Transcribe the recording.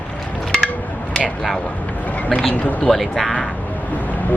แอดเราอ่ะ มันยิงทุกตัวเลยจ้า